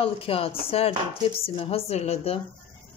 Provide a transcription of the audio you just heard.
Yağlı kağıt serdim, tepsimi hazırladım.